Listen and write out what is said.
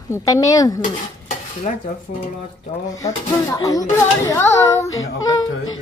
Tay mẹ. Chỉ lấy cho phô lo cho cắt.